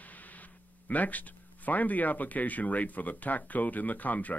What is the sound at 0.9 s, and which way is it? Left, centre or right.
A man's voice, left.